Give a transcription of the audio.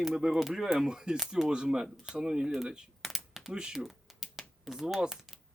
Ми виробляємо із цього ж меду, шановні глядачі. Ну що, з вас.